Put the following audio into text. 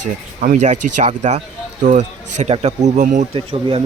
আমি যাচ্ছি চাকদা, তো সেটা একটা পূর্ব মুহূর্তের ছবি আমি।